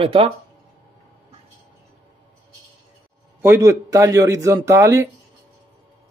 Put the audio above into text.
Metà, poi due tagli orizzontali.